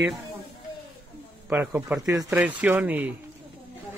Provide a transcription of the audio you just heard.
Para compartir esta tradición y.